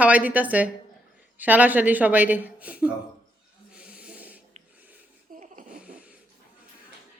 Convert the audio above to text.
খাওয়াই দিতাছে শালাশালি সবাই রে। খাও।